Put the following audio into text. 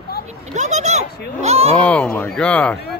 Go, go, go! Oh my God.